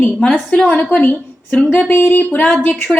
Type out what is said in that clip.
మనస్సులో అనుకొని శృంగబేరి పురాధ్యక్షుడు.